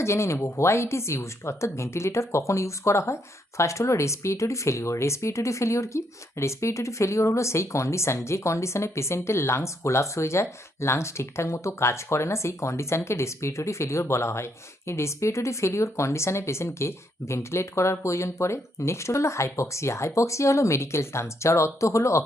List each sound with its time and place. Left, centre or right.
0.0 s speech: left